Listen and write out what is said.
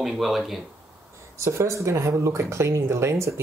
Well again. So first we're going to have a look at cleaning the lens at the